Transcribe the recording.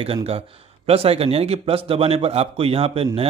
Icon का। Plus icon यानी कि प्लस दबाने पर आपको यहाँ पे नया